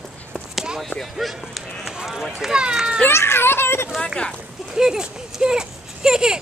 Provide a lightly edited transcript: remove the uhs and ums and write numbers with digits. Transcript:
1-2. 1-2.